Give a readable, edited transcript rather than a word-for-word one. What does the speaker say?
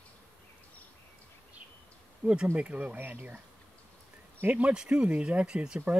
Which will make it a little handier. Ain't much to these, actually. It's surprising.